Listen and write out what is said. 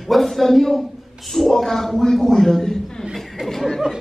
Wè frè m yo, si w ka kouri, kouri tande.